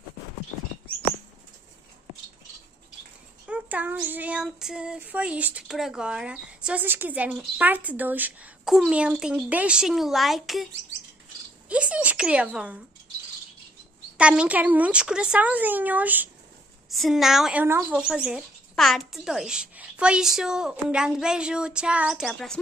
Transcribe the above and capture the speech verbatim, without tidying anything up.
Então, gente, foi isto por agora. Se vocês quiserem parte dois, comentem, deixem o like e se inscrevam. Também quero muitos coraçãozinhos. Senão eu não vou fazer parte dois. Foi isso, um grande beijo, tchau, até a próxima.